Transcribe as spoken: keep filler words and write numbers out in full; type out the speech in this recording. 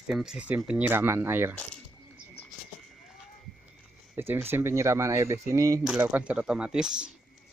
Sistem-sistem penyiraman air. Sistem-sistem penyiraman air di sini dilakukan secara otomatis.